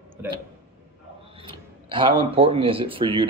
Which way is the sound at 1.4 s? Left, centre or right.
Centre.